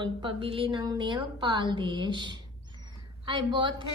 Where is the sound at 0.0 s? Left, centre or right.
Centre.